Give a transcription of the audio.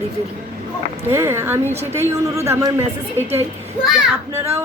ফেলি। হ্যাঁ, আমি সেটাই অনুরোধ, আমার মেসেজ এটাই যে আপনারাও।